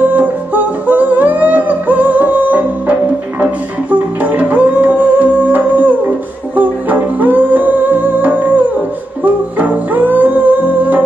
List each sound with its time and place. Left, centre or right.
0.0 s music: right